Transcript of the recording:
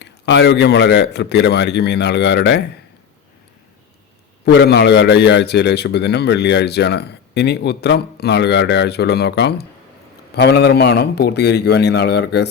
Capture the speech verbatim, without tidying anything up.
ആരോഗ്യം വളരെ തൃപ്തികരമായിരിക്കും ഈ നാളുകാരുടെ. പൂരം നാളുകാരുടെ ഈ ആഴ്ചയിലെ ശുഭദിനം വെള്ളിയാഴ്ചയാണ്. ഇനി ഉത്രം നാളുകാരുടെ ആഴ്ചഫലം നോക്കാം. ഭവന നിർമ്മാണം പൂർത്തീകരിക്കുവാൻ ഈ നാളുകാർക്ക്.